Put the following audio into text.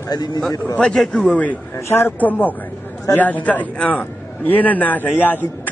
Pa je tu we. Sar kombo ka. Ya ka, yena na sa ya si.